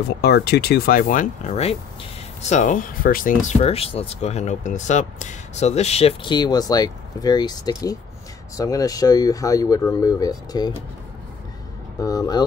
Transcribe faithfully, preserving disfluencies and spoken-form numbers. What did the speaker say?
Or two two five one, all right. So first things first, let's go ahead and open this up. So this shift key was like very sticky. So I'm gonna show you how you would remove it, okay? Um, I